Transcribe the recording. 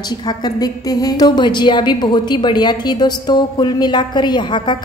खाकर देखते हैं। तो भजिया भी बहुत ही बढ़िया थी दोस्तों। कुल मिलाकर यहाँ का।